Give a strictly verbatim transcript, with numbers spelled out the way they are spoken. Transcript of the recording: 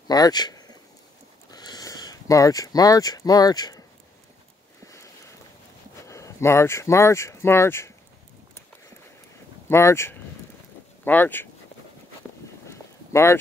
March. March, march, march. March, march, march. March. March. March.